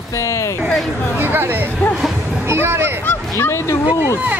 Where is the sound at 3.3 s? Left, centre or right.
Left.